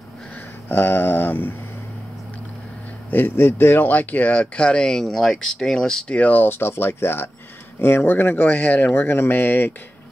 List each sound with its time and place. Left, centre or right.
0.7 s speech: left
3.1 s speech: left
4.9 s speech: centre
6.0 s speech: left